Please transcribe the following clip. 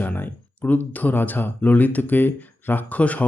জানায়। ক্রুদ্ধ রাজা ললিতকে রাক্ষস।